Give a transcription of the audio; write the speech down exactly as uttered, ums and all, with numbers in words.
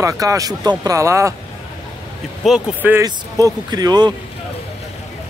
Pra cá, chutão pra lá. E pouco fez, pouco criou.